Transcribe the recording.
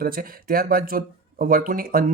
છે. ત્યારબાદ જો વર્તુળની